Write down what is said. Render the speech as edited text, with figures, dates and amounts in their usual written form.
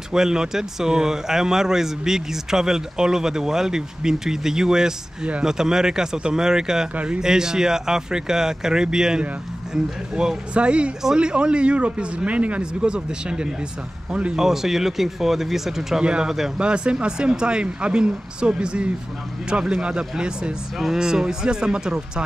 Well noted. So Marwa is big. He's traveled all over the world. He's been to the US, North America, South America, Caribbean. Asia, Africa, Caribbean. And well, Sahi, only Europe is remaining, and it's because of the Schengen visa. Only Europe. Oh, so you're looking for the visa to travel over there? But at the same time, I've been so busy traveling other places. So it's just a matter of time.